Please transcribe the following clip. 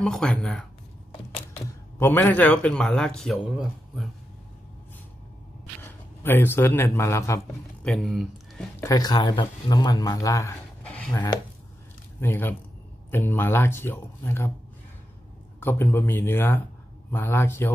มะแขวนนะ ผมไม่แน่ใจว่าเป็นหมาล่าเขียวหรือเปล่านะ ไป search เน็ตมาแล้วครับเป็น คล้ายๆแบบน้ำมันหมาล่านะฮะ นี่ครับเป็นหมาล่าเขียวนะครับ ก็เป็นบะหมี่เนื้อหมาล่าเขียว